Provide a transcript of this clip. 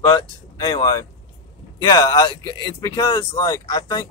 But anyway, yeah, it's because, like, I think